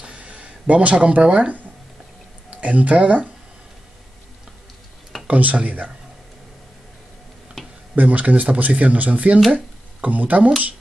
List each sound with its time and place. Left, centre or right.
0.0 s a sound: right
1.1 s speech: right
2.5 s speech: right
5.3 s speech: right
7.9 s speech: right